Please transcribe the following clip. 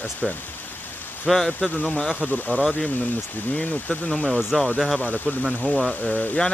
الاسبان. فابتدوا ان هم أخذوا الأراضي من المسلمين، وابتدوا ان هم يوزعوا ذهب على كل من هو يعني.